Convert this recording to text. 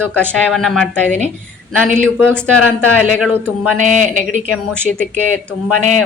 ಕಷಾಯವನ್ನು ಮಾಡ್ತಾಯಿದ್ದೀನಿ. ನಾನಿಲ್ಲಿ ಉಪಯೋಗಿಸ್ತಾ ಇರೋಂಥ ಎಲೆಗಳು ತುಂಬಾ ನೆಗಡಿ, ಕೆಮ್ಮು, ಶೀತಕ್ಕೆ ತುಂಬಾ.